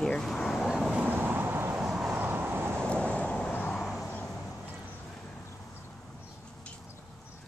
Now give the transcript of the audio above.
Here.